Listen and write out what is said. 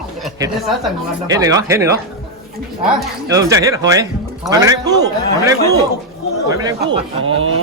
เห็ด เห็ดสัตว์สงวนนะ เห็ดไหนเหรอ เห็ดไหนเหรอ ฮะ เออ มันจะเห็ดหอย หอยแมลงภู่ หอยแมลงภู่ หอยแมลงภู่ อ๋อ